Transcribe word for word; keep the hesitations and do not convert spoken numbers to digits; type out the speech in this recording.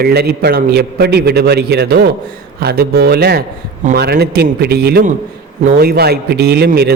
வெள்ளரிப்பழம் எப்படி விடுபடுகிறதோ அதுபோல மரணத்தின் பிடியிலும் நோய்வாய் பிடியிலும் இருந்து.